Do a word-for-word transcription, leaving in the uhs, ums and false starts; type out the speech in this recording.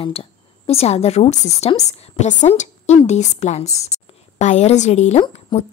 Which are the root systems present in these plants? പയറ് ചെടിയിലും.